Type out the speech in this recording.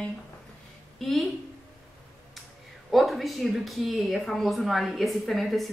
E outro vestido que é famoso no Ali, esse aqui também o tecido.